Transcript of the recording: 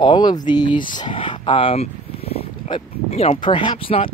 All of these, you know, perhaps not